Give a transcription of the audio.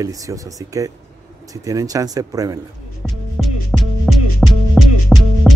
Delicioso, así que si tienen chance, pruébenla.